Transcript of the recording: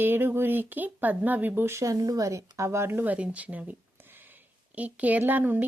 ఏడుగురికి పద్మ విభూషణ్లు అవార్డులు వరించినవి. ఈ కేరళ నుండి.